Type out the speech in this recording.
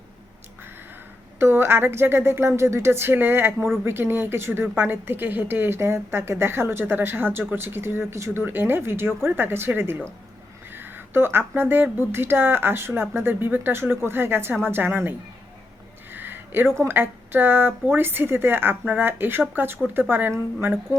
তো আরেক জায়গায় দেখলাম যে দুইটা ছেলে এক মুরব্বীকে নিয়ে কিছু দূর পানির থেকে হেঁটে এনে তাকে দেখালো যে তারা সাহায্য করছে, কিছু কিছু দূর এনে ভিডিও করে তাকে ছেড়ে দিল। তো আপনাদের বুদ্ধিটা আসলে, আপনাদের বিবেকটা আসলে কোথায় গেছে আমার জানা নেই। এরকম একটা পরিস্থিতিতে আপনারা এসব কাজ করতে পারেন, মানে।